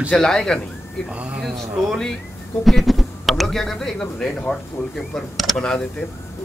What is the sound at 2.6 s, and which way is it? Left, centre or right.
A man's voice, centre.